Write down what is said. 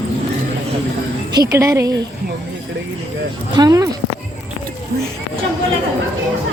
इकडं रे. मम्मी इकडे गेली काय? थांब ना.